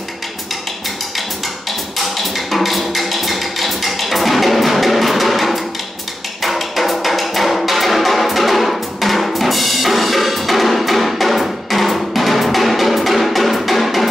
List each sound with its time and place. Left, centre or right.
2.0 s music: centre